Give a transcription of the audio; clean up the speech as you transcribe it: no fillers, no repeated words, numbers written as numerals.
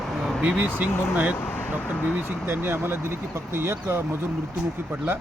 BV Singh म्हणून आहेत, doctor BV Singh, त्यांनी आम्हाला दिली की फक्त एक मजूर मृत्युमुखी पडला.